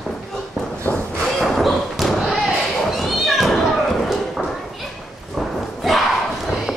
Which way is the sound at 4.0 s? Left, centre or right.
Centre.